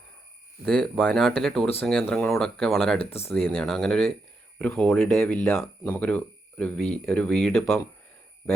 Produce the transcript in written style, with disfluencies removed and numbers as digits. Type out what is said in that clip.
ഇത് വയനാട്ടിലെ ടൂറിസം കേന്ദ്രങ്ങളോടൊക്കെ വളരെ അടുത്ത് സ്ഥിതി ചെയ്യുന്നതാണ്. അങ്ങനെ ഒരു ഹോളിഡേ വില്ല, നമുക്കൊരു വീട് ഇപ്പം.